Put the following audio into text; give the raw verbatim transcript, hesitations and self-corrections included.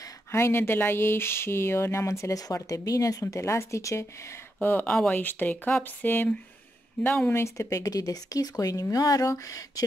haine de la ei și ne-am înțeles foarte bine, sunt elastice, au aici trei capse, da, unul este pe gri deschis cu o inimioară,